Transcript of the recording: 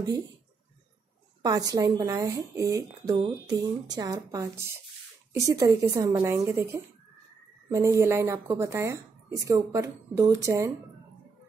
अभी 5 लाइन बनाया है, 1 2 3 4 5। इसी तरीके से हम बनाएंगे। देखें मैंने ये लाइन आपको बताया, इसके ऊपर 2 चैन।